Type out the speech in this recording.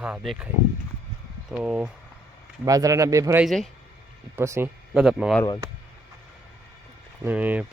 હા, દેખાય. તો બાજરાના બે ભરાઈ જાય, પછી ગદપમાં વારવાનું. ને.